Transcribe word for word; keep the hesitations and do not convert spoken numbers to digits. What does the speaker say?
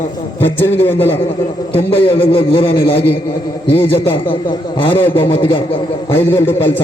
పద్దెనిమిది వందల తొంభై అడుగుల దూరాన్ని లాగి ఈ జత ఆరో బహుమతిగా ఐదు వేల రూపాయలు.